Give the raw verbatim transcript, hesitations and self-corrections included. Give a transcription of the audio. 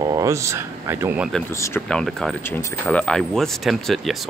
I don't want them to strip down the car to change the color. I was tempted, yes,